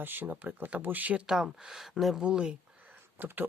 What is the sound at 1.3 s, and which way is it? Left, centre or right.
Speech, centre.